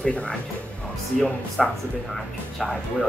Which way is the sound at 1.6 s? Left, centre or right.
Centre.